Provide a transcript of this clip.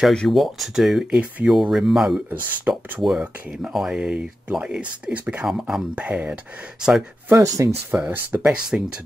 Shows you what to do if your remote has stopped working, i.e. like it's become unpaired. So first things first, the best thing to